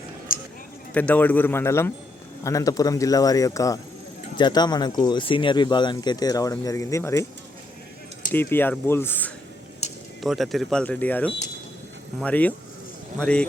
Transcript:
పెద్దవడుగూరు మండలం, అనంతపురం జిల్లా వారి యొక్క జత మనకు సీనియర్ విభాగానికి అయితే రావడం జరిగింది. మరి టీపీఆర్ బుల్స్ తోట తిరుపాల్ రెడ్డి గారు మరియు మరి.